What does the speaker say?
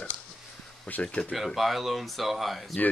Wish I kept it. You gotta buy low and sell high. Yeah.